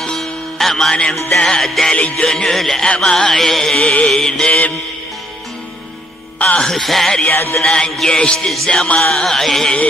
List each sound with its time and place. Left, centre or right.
0.0 s music: centre
2.0 s mantra: left
2.2 s music: centre
4.5 s mantra: left
6.4 s mantra: centre
6.7 s music: centre